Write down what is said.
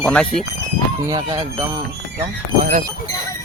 বনাইছি ধুনীয়াকৈ একদম। মই।